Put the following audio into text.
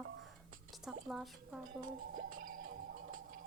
Kitaplar pardon.